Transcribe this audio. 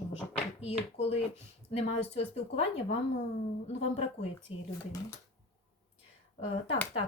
Житті. І коли немає цього спілкування, ну, вам бракує цієї людини. Так.